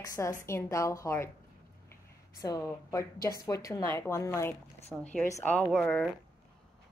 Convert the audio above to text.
Texas in Dalhart. So for tonight, one night. So here's our